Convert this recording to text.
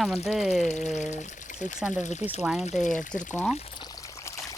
வந்து 600 ருபீஸ் வாங்கிட்டு வச்சுருக்கோம்.